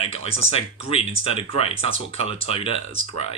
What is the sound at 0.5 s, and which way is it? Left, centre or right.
Speech, centre.